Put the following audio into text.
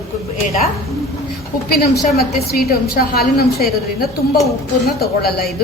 ಬೇಡ. ಉಪ್ಪಿನಂಶ ಮತ್ತು ಸ್ವೀಟ್ ಅಂಶ, ಹಾಲಿನ ಅಂಶ ಇರೋದ್ರಿಂದ ತುಂಬ ಉಪ್ಪನ್ನ ತಗೊಳ್ಳಲ್ಲ ಇದು.